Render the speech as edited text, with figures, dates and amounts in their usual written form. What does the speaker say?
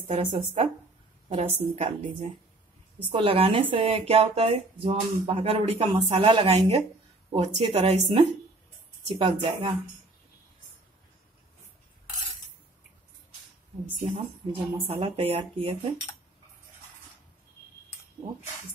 इस तरह से उसका रस निकाल लीजिए। इसको लगाने से क्या होता है, जो हम बाकरवड़ी का मसाला लगाएंगे वो अच्छी तरह इसमें चिपक जाएगा। इसमें हम जो मसाला तैयार किए थे वो।